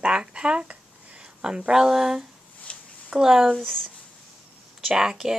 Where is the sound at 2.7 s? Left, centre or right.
Left.